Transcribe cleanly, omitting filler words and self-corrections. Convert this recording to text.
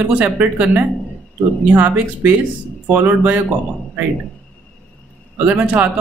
मेरे को सेपरेट करना है तो यहाँ पे एक space followed by a comma, right. अगर मैं चाहता